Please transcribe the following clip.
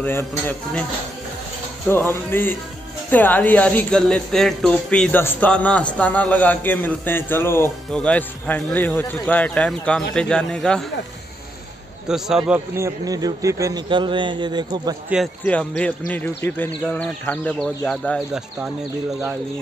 रहे हैं अपने अपने, तो हम भी तैयारी यारी कर लेते हैं, टोपी दस्ताना अस्ताना लगा के मिलते हैं। चलो तो गाइस फाइनली हो चुका है टाइम काम पे जाने का, तो सब अपनी अपनी ड्यूटी पे निकल रहे हैं। ये देखो बच्चे अच्छे, हम भी अपनी ड्यूटी पे निकल रहे हैं। ठंड बहुत ज़्यादा है, दस्ताने भी लगा लिए।